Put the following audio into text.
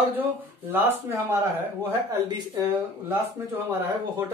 और जो लास्ट में हमारा है वो है लास्ट में जो हमारा है वो होटल।